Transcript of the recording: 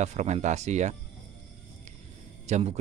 Fermentasi ya. Jambu.